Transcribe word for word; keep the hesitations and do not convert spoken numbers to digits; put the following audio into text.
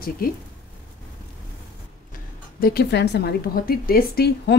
की। देखिए फ्रेंड्स, हमारी बहुत ही टेस्टी होम।